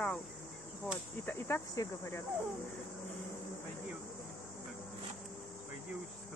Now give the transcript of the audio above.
Вот. И так все говорят. По идее, учится.